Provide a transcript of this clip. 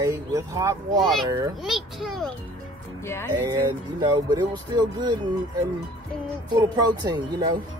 With hot water. Me too. Yeah, and you know, but it was still good and full of protein, you know.